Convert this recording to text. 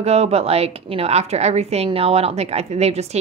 But like, you know, after everything, no, I don't think they've just